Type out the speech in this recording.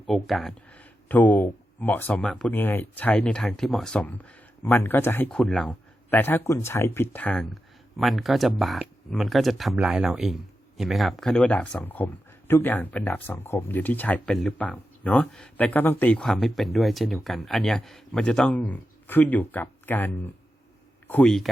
โอกาส ถูกเหมาะสมอะพูดง่ายๆใช้ในทางที่เหมาะสม มันก็จะให้คุณเรา แต่ถ้าคุณใช้ผิดทาง มันก็จะบาด มันก็จะทำลายเราเอง เห็นไหมครับเขาเรียกว่าดาบสองคม ทุกอย่างเป็นดาบสองคมอยู่ที่ใช้เป็นหรือเปล่าเนาะแต่ก็ต้องตีความให้เป็นด้วยเช่นเดียวกัน อันเนี้ยมันจะต้องขึ้นอยู่กับการ คุยกัน